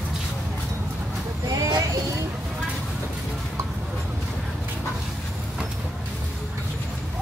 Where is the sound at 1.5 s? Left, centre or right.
Right.